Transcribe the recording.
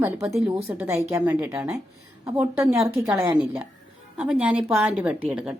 വലിപ്പത്തിൽ ലൂസിട്ട് തയ്ക്കാൻ വേണ്ടിയിട്ടാണ്. അപ്പോൾ ഒട്ടും ഞെറുക്കി കളയാനില്ല. അപ്പം ഞാൻ ഈ പാൻറ് വെട്ടിയെടുക്കട്ടെ.